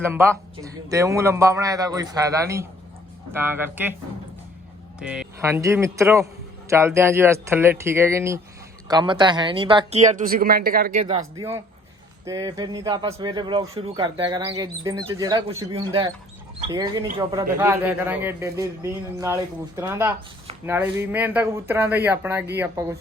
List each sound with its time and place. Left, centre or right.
0.0 s speech: centre
4.9 s speech: centre; by 11.0 s right
11.0 s speech: centre